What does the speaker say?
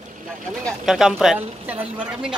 Kami enggak. Kan kampret. Jalan luar kami enggak.